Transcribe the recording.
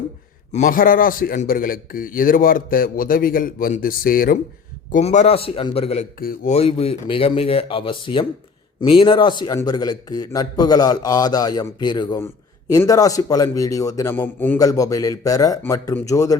மகர ராசி அன்பர்களுக்கு எதிர்பார்த்த உதவிகள் வந்து சேரும். கும்பராசி அன்பர்களுக்கு ஓய்வு மிக மிக அவசியம். மீனராசி அன்பர்களுக்கு நட்புகளால் ஆதாயம் பெருகும். இந்த ராசி பலன் வீடியோ தினமும் உங்கள் மொபைலில் பெற மற்றும் ஜோதிட.